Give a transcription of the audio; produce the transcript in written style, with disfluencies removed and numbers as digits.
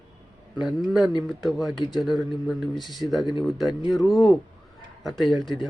ನನ್ನ ನಿಮಿತ್ತವಾಗಿ ಜನರು ನಿಮ್ಮನ್ನು ಹಿಂಸಿಸಿದಾಗ ನೀವು ಧನ್ಯರು ಅಂತ ಹೇಳ್ತಿದ್ದೆ.